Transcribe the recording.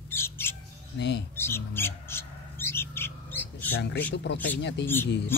Nih teman-teman, jangkrik itu proteinnya tinggi.